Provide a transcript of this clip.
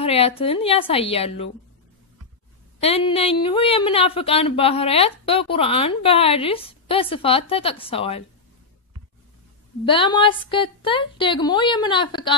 ባህሪያትን ያሳያሉ። እነኚሁ የሙናፊቃን ባህሪያት በቁርአን በሐዲስ በስፋት ተጠቅሰዋል። በማስከተል ደግሞ የሙናፊቃን።